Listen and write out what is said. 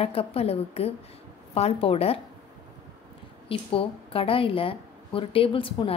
அரை கப் அளவுக்கு பால் பவுடர். இப்போது கடாயில் ஒரு டேபிள் ஸ்பூன்.